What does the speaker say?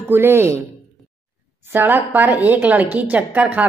चुटकुले। सड़क पर एक लड़की चक्कर खा।